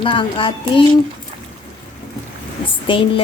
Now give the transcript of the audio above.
Na ang ating stainless.